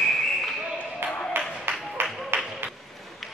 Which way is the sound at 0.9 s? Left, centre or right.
Right.